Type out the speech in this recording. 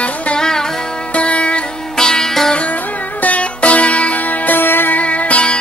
(no speech)